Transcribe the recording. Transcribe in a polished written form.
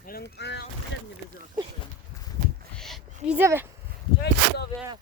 Ale on też nie wyzywa. Widzowie. Cześć, widzowie!